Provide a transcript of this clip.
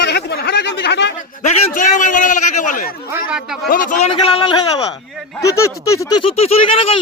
হাঁটো এখান থেকে, হাঁটো। দেখেন চোরের মাল বলে গেল কাকে বলে। ও তো চোদন খেলা লাল হয়ে যাবা। তুই তুই তুই তুই তুই চুরি কেন করলি?